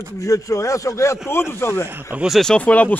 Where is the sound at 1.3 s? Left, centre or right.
Left.